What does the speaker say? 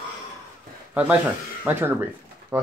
All right, my turn. My turn to breathe. Go